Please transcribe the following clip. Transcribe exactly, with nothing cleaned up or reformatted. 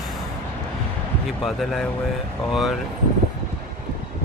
ये बादल आए हुए हैं और।